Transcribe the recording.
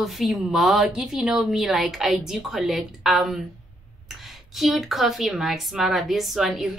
Coffee mug. If you know me, like, I do collect cute coffee mugs. Mara, this one, it